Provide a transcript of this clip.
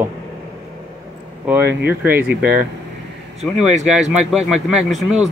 Boy, you're crazy, bear. So anyways, guys, Mike Black, Mike the Mac, Mr. Mills.